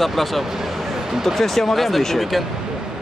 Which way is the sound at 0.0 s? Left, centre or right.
Centre.